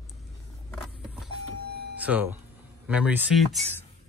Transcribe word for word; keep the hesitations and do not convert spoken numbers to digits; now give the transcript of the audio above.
So, memory seats.